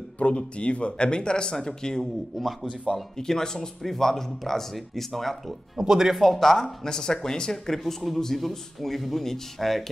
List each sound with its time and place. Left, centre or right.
0.2 s speech: left; by 2.0 s centre
2.3 s speech: centre
3.2 s speech: centre
5.8 s speech: centre
6.1 s speech: centre
6.9 s speech: left
7.7 s speech: centre